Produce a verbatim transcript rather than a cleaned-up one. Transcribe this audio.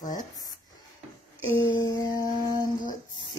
And let's see.